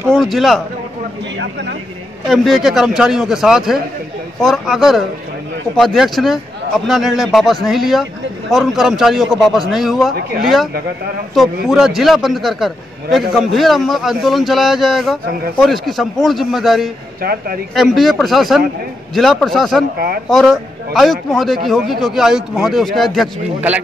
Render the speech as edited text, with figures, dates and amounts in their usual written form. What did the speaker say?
पूर्ण जिला एमडीए के कर्मचारियों के साथ है और अगर उपाध्यक्ष ने अपना निर्णय वापस नहीं लिया और उन कर्मचारियों को वापस नहीं लिया तो पूरा जिला बंद कर कर एक गंभीर आंदोलन चलाया जाएगा और इसकी संपूर्ण जिम्मेदारी एमडीए प्रशासन, जिला प्रशासन और आयुक्त महोदय की होगी, क्योंकि आयुक्त महोदय उसके अध्यक्ष भी हैं।